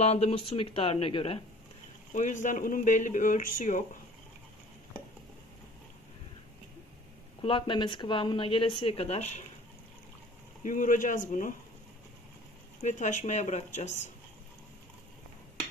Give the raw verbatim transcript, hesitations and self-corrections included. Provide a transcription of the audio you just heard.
Kullandığımız su miktarına göre. O yüzden unun belli bir ölçüsü yok. Kulak memesi kıvamına gelesiye kadar yoğuracağız bunu ve taşmaya bırakacağız.